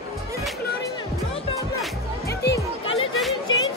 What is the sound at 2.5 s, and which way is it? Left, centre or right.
Music, centre.